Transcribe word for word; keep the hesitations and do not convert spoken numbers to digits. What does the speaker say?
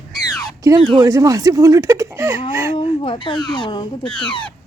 কিরম ধরেছে মাসি বনুটাকে। ভয় পাই কি আমার আমাকে ধরতে।